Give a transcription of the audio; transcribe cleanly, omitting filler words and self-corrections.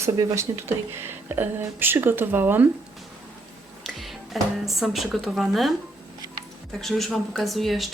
Sobie właśnie tutaj przygotowałam. Są przygotowane. Także już Wam pokazuję.